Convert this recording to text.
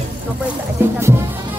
No puede estar.